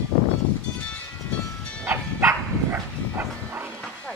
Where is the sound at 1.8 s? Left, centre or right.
Right.